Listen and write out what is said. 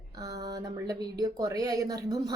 നമ്മളുടെ വീഡിയോ കുറേ ആയി എന്ന് പറയുമ്പോൾ.